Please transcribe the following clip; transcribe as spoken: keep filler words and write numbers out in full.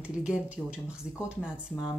אינטליגנטיות, שמחזיקות מעצמם.